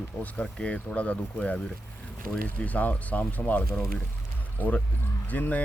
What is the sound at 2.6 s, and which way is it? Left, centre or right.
Speech, left.